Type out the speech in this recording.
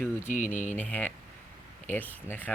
ชื่อจี้นี้นะฮะ S นะครับ